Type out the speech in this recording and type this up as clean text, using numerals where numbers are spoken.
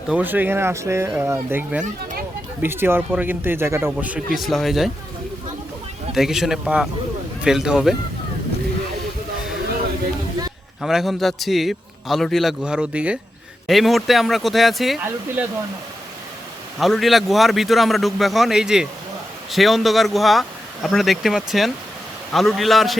তো অবশ্যই এখানে আসলে দেখবেন বৃষ্টি হওয়ার পরে কিন্তু এই জায়গাটা অবশ্যই পিছলা হয়ে যায়, দেখে শুনে পা ফেলতে হবে। আমরা এখন যাচ্ছি আলুটিলা গুহার ওদিকে। এই মুহূর্তে আমরা কোথায় আছি? আলুটিলা গুহার ভিতরে আমরা ঢুকবো এখন। এই যে সেই অন্ধকার গুহা আপনারা দেখতে পাচ্ছেন, আলুটিলার।